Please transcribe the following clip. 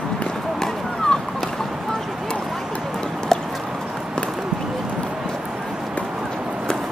Hard to do, I can do it.